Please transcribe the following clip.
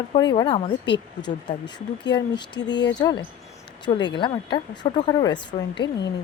তারপরে এবার আমাদের পেট পুজোর দাবি, শুধু কি আর মিষ্টি দিয়ে চলে? চলে গেলাম একটা ছোটোখাটো রেস্টুরেন্টে, নিয়ে।